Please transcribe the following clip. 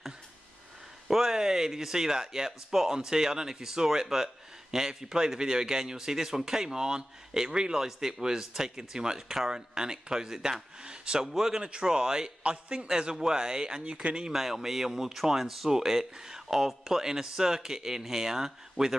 Way, did you see that? Yep, spot on T. I don't know if you saw it, but yeah, if you play the video again, you'll see this one came on, it realized it was taking too much current and it closed it down. So we're going to try, I think there's a way, and you can email me and we'll try and sort it, of putting a circuit in here with a